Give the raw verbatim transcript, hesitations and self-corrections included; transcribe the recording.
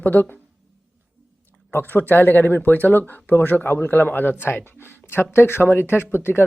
সম্পাদক Oxford child একাডেমির পরিচালক প্রভাষক আবুল কালাম আজাদ সায়েদ। সাপ্তাহিক সময়ের ইতিহাস পত্রিকার।